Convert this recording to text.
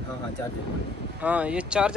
हाँ हाँ, चार्जर। हाँ, ये चार्जर।